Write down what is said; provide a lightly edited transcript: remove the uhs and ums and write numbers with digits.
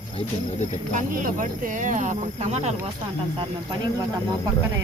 అయిపోయింది, అదే చెప్తాను. కండ్లలో పడితే టమాటాలు కోస్తా ఉంటాం సార్ మేము, పనికి పోతాము పక్కనే.